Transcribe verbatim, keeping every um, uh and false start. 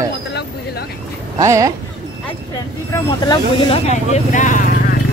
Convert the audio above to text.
ମତଲବ ବୁଝିଲ? ଆଏ। ଆଜ ଫ୍ରେଣ୍ଡସିପ ର ମତଲବ ବୁଝିଲ କାଏଁ ଯେ ପୁରା।